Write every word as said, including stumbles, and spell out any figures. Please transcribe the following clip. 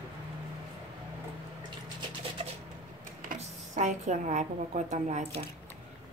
ใส่เครื่องหลายเพราะว่าก้อยตำหลายจ้ะ